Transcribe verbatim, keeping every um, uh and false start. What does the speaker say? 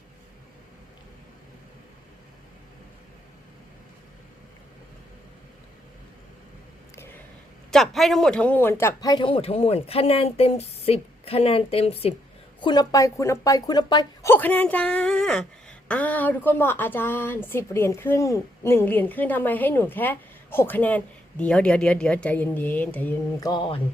จากไพ่ทั้งหมดทั้งมวลจากไพ่ทั้งหมดทั้งมวลคะแนนเต็มสิบคะแนนเต็มสิบคุณเอาไปคุณเอาไปคุณเอาไปหกคะแนนจ้า อ้าวทุกคนบอกอาจารย์สิบเหรียญขึ้นหนึ่งเหรียญขึ้นทำไมให้หนูแค่หกคะแนน เดี๋ยวเดี๋ยวเดี๋ยวเดี๋ยวใจเย็นๆใจเย็นก่อน